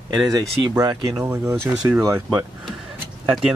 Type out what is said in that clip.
It is a seat bracket. Oh my god, it's gonna save your life. But at the end